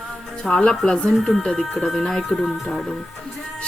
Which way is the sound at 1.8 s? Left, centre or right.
Centre.